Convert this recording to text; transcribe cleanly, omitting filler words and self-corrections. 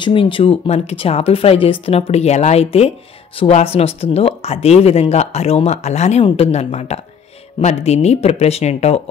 ఇంచుమించు మనకి చేపలు ఫ్రై చేస్తున్నప్పుడు ఎలా అయితే సువాసన వస్తుందో అదే విధంగా అరోమా అలానే ఉంటుందన్నమాట. మరి దీన్ని ప్రిపరేషన్ ఏంటో